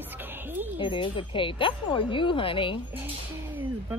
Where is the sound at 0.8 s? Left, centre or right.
Centre.